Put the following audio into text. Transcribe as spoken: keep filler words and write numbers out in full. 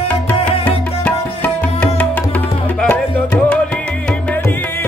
भर दो झोली मेरी।